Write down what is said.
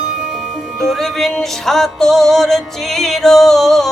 দূরবীন সাতর চির।